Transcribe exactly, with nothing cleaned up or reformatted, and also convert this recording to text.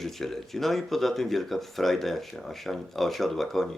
Życie leci. No i poza tym wielka frajda, jak się osiodła koni.